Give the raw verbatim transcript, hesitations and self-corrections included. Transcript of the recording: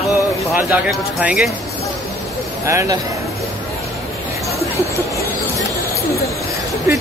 बाहर जाके कुछ खाएंगे एंड।